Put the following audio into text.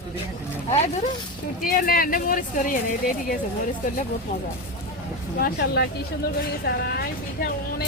হ্যাঁ ধরো ছুটি এনে এনে মরিচ করি এনে, এটাই ঠিক আছে, মরিচ করলে বহুত মজা। মাশাল্লাহ কি সুন্দর করে গেছে। আর আমি পিঠা অনেক।